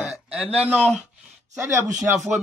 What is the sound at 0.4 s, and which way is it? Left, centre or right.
Speech, right.